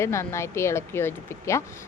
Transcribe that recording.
നന്നായിട്ട് ഇളക്കി യോജിപ്പിക്കുക.